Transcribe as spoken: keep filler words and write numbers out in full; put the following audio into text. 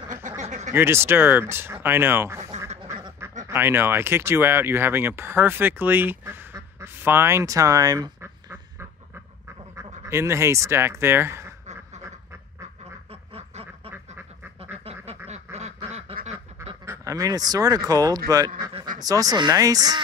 You're disturbed. I know. I know. I kicked you out. You're having a perfectly fine time in the haystack there. I mean, it's sort of cold, but it's also nice.